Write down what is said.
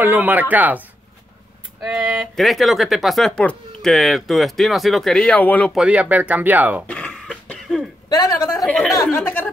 Lo marcás. ¿Crees que lo que te pasó es porque tu destino así lo quería o vos lo podías ver cambiado? Espérame, antes que respondas.